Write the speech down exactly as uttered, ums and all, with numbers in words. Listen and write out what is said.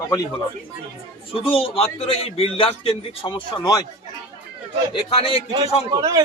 সকলই হলো। শুধুমাত্র এই বিল্ডার্স কেন্দ্রিক সমস্যা নয়, এখানে কিছু সংখ্যক।